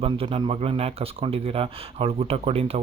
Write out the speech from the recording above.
ಬಂದು ನನ್ನ ಮಗಳನ್ನ ಯಾಕೆ ಕಸ್ಕೊಂಡಿದ್ದೀರಾ, ಅವಳಿಗೆ ಊಟ ಕೊಡಿ ಅಂತ.